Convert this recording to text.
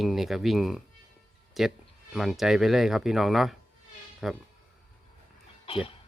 นี่ก็วิ่ง7มั่นใจไปเลยครับพี่น้องเนาะ ครับ7